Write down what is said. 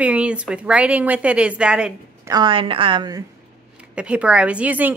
Experience with writing with it is that it on the paper I was using,